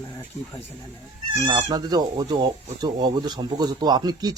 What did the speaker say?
কি ফয়সালা নেয়। না, আপনাদের যে অবৈধ সম্পর্ক আছে, তো আপনি কি?